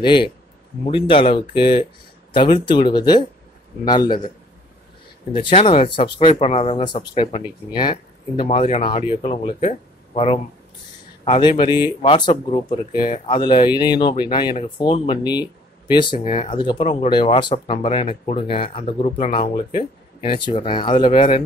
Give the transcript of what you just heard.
முடிந்த அளவுக்கு தவிர்த்து விடுவது நல்லது. இந்த சேனலை சப்ஸ்கிரைப் பண்ணாதவங்க சப்ஸ்கிரைப் பண்ணிக்கிங்க. இந்த மாதிரியான ஆடியோக்கள் உங்களுக்கு வரும். அதே மாதிரி வாட்ஸ்அப் குரூப் இருக்குது, அதில் இணையணும் அப்படின்னா எனக்கு ஃபோன் பண்ணி பேசுங்க. அதுக்கப்புறம் உங்களுடைய வாட்ஸ்அப் நம்பரை எனக்கு கொடுங்க. அந்த குரூப்பில் நான் உங்களுக்கு இணைச்சி விடுறேன். அதில் வேறு என்ன